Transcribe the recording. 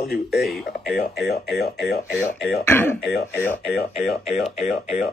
A L L L L L L L L L L L L L.